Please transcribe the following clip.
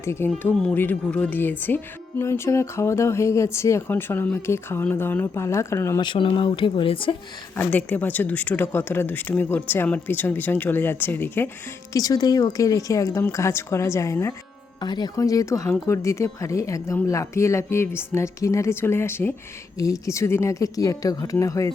কিন্তু মুড়ির গুঁড়ো দিয়েছি। নয়ন সোনার খাওয়া দাওয়া হয়ে গেছে, এখন সোনামাকে খাওয়ানো দাওয়ানোর পালা, কারণ আমার সোনামা উঠে পড়েছে। আর দেখতে পাচ্ছ দুষ্টুটা কতটা দুষ্টুমি করছে, আমার পিছন পিছন চলে যাচ্ছে এদিকে। কিছুতেই ওকে রেখে একদম কাজ করা যায় না। আর এখন যেহেতু হাঙ্কর দিতে পারে, একদম লাফিয়ে লাফিয়ে বিছানার কিনারে চলে আসে। এই কিছুদিন আগে কি একটা ঘটনা হয়েছে।